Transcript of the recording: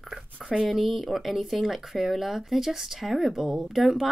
Crayony or anything like Crayola. They're just terrible. Don't buy